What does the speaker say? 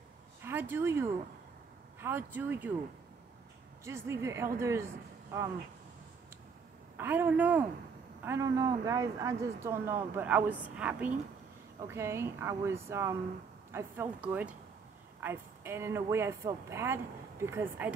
How do you? How do you? Just leave your elders, I don't know. I don't know, guys. I just don't know. But I was happy, okay? I felt good. And in a way I felt bad because I